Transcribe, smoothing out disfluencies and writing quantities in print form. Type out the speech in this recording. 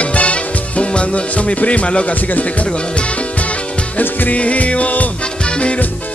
Fumando, son mi prima, loca, así que te cargo, dale. Escribo, mira.